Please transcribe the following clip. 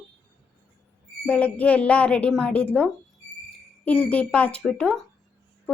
ಬೆಳಗ್ಗೆ ಎಲ್ಲ ರೆಡಿ ಮಾಡಿದ್ಲು. ಇಲ್ಲಿ ದೀಪ ಹಚ್ಬಿಟ್ಟು.